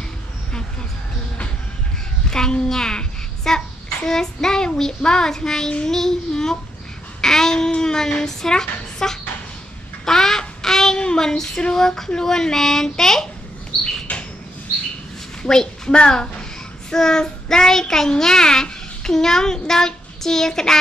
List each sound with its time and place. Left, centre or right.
2.2 s a child's voice: centre
5.9 s child singing: centre
7.2 s speech: centre
10.0 s duck: centre
10.4 s child singing: centre
15.4 s a woman's voice: centre
16.9 s child singing: centre